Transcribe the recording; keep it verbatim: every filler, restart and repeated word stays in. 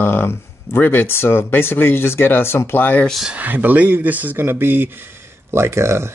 Um, rivets. So basically you just get uh, some pliers. I believe this is gonna be like a